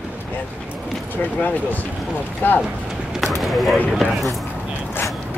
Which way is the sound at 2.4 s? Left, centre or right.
Left.